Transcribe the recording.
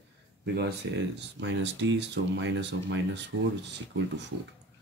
because it's minus t, so minus of minus 4, which is equal to 4.